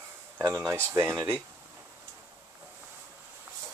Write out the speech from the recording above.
And a nice vanity.